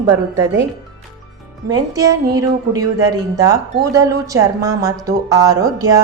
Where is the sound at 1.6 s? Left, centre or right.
Centre.